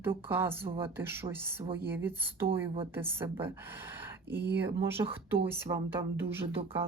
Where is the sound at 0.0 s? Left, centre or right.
Centre.